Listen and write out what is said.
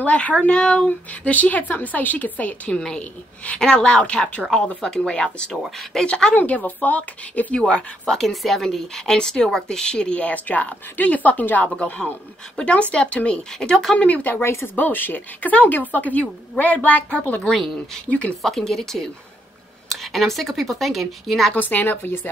Let her know that she had something to say, she could say it to me. And I loud capped her all the fucking way out the store. Bitch, I don't give a fuck if you are fucking 70 and still work this shitty ass job. Do your fucking job or go home. But don't step to me. And don't come to me with that racist bullshit. Because I don't give a fuck if you red, black, purple, or green. You can fucking get it too. And I'm sick of people thinking you're not going to stand up for yourself.